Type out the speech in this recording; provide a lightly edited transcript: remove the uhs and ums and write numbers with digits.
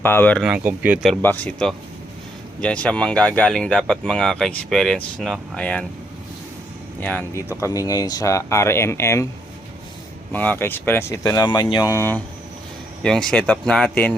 Power ng computer box ito. Diyan siya manggagaling dapat, mga ka-experience, no. Ayan. Yan, dito kami ngayon sa RMM. Mga ka-experience, ito naman yung setup natin.